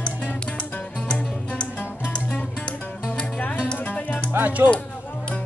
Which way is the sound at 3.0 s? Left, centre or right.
Left.